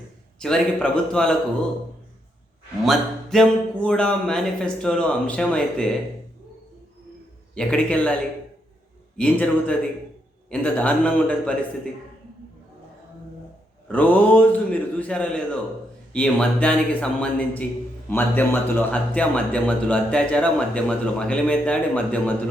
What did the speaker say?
చివరికి ప్రభుత్వాలకు మద్యం కూడా మేనిఫెస్టోలో అంశమైతే ఎక్కడికి వెళ్ళాలి? ఏం జరుగుతుంది? ఎంత దారుణంగా ఉంటుంది పరిస్థితి. రోజు మీరు చూసారో లేదో, ఈ మద్యానికి సంబంధించి మద్యం మత్తులో హత్య, మద్యం మత్తులో అత్యాచారం, మద్యం మత్తులో మహిళ మీద దాడి, మద్యం మత్తులో.